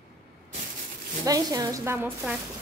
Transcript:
Vem, Jean, ajudar a mostrar aqui.